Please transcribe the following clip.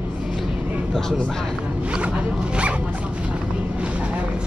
Tässä on.